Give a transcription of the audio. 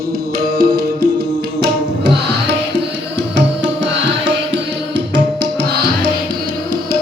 Waheguru.